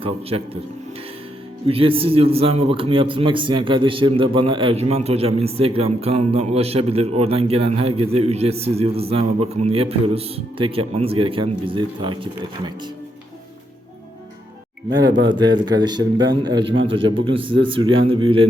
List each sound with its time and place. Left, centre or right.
0.0 s a man's voice: right
1.6 s a man's voice: right
15.3 s a man's voice: centre